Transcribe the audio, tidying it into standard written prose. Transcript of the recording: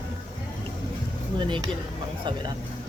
มื้อนี้กินมังสวิรัติ